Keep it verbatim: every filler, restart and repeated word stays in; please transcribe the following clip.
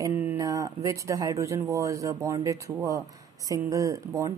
in uh, which the hydrogen was uh, bonded through a single bond.